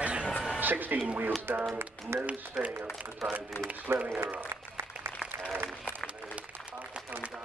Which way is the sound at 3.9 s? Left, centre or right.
Right.